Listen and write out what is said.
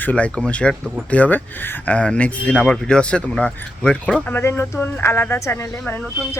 Like, comment, share তো করতেই হবে। নেক্সট দিন আবার ভিডিও আসছে, তোমরা ওয়েট করো। আমাদের নতুন আলাদা চ্যানেলে, মানে নতুন।